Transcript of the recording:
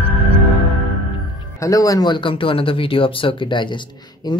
Hello and welcome to another video of Circuit Digest. In